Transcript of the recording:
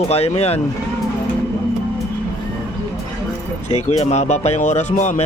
Kaya mo yan. Sige kuya, mahaba pa yung oras mo.